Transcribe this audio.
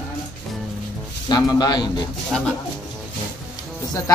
Tama ba? Hindi. Tama. Basta.